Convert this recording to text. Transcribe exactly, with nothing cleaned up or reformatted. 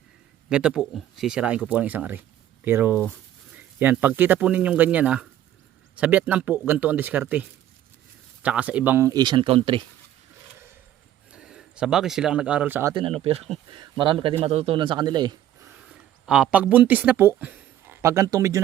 Ganito po, sisirain ko po ang isang ari. Pero yan, pagkita po ninyong ganyan ah, sa Vietnam po, ganito ang diskarte. Tsaka sa ibang Asian country. Sa bagay sila ang nag-aral sa atin ano, pero marami ka din matututunan sa kanila eh. Ah, pagbuntis na po, pag ganito medyo